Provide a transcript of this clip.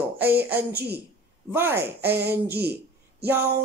WANGYANG 1。